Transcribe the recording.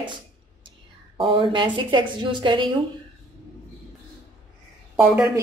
और मैं 6 eggs use कर रही हूँ। पाउडर।